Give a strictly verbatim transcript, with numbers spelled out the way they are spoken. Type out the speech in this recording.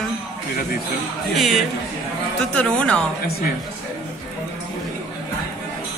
Hai capito? Sì, tutto l'uno. Eh sì.